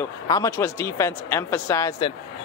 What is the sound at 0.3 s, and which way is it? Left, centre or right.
Speech, centre.